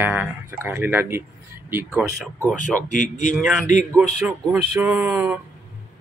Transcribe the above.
Ya, sekali lagi digosok-gosok giginya, digosok-gosok.